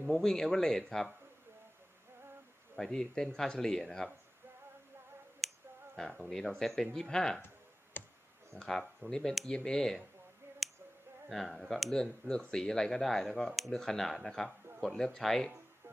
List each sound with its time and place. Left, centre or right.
0.1 s speech: centre
2.7 s speech: centre
5.4 s finger snapping: centre
6.0 s speech: centre
7.9 s clicking: left
8.5 s speech: centre
11.3 s speech: centre